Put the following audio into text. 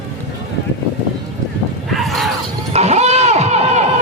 ఆహా!